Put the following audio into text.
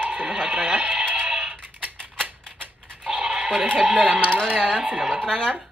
Se los va a tragar. Por ejemplo, la mano de Adam se la va a tragar.